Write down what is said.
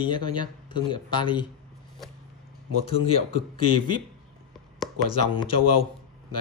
Nhé các bác nhé, thương hiệu Pali, một thương hiệu cực kỳ VIP của dòng châu Âu.